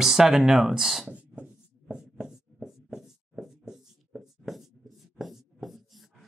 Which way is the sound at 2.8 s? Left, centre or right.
Centre.